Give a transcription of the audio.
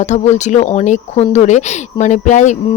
কথা বলছিল অনেকক্ষণ ধরে, মানে প্রায়।